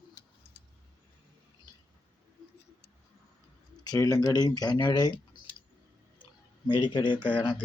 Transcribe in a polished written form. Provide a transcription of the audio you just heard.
ശ്രീലങ്കയുടെയും ചൈനയുടെയും അമേരിക്കയുടെയൊക്കെ കണക്ക്.